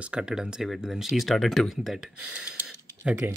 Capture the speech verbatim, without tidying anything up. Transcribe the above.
Cut it and save it. Then she started doing that. Okay.